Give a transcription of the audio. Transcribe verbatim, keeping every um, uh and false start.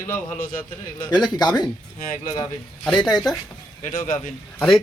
এগুলো ভালো জাতের এগুলো। এগুলো কি গাভিন? হ্যাঁ, এগুলো গাভিন। আর এটা এটা? এটাও গাভিন। আর।